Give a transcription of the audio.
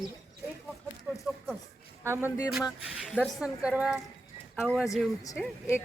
એક વખત તો ચોક્કસ આ મંદિરમાં દર્શન કરવા આવવા જેવું જ છે. એક.